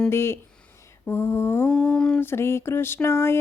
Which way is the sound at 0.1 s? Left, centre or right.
Left.